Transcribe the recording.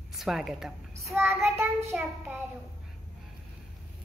స్వాగతం. స్వాగతం చెప్పారు.